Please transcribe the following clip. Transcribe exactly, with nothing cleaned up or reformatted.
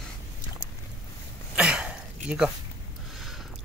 一个。